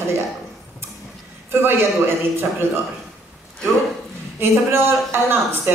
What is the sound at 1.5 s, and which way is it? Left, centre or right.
Speech, right.